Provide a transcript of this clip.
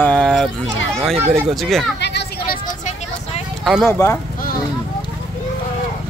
Ay, very good. Sige. Tanaw siguro sa concert nimo, sir. Amo ba? Oo.